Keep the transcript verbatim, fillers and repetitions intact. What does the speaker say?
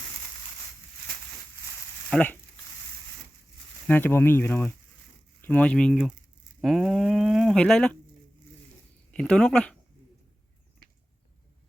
อะไร น่าจะบ่มีพี่น้องเอ้ย จะมอยจะมิงอยู่โอ้ เห็นอะไรละ เห็นตัวนกละ